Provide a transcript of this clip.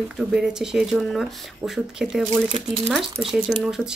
একটু বেড়েছে, সেই জন্য ওষুধ খেতে বলেছে 3 মাস, তো সেই জন্য ওষুধ।